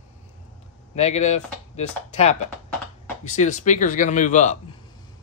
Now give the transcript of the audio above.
Negative, just tap it. You see the speaker's gonna move up.